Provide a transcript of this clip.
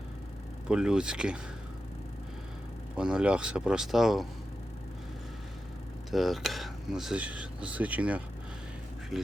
По-людськи. По нулях все проставив. Так, насичення.